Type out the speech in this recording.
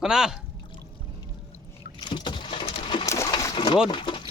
Ko na. Good.